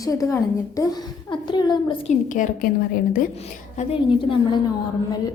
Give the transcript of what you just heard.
ചെയ്ത് കളഞ്ഞിട്ട് അത്രയേ ഉള്ളൂ നമ്മുടെ സ്കിൻ കെയറൊക്കെ എന്ന് പറയുന്നത്. അത് കഴിഞ്ഞിട്ട് നമ്മൾ നോർമൽ.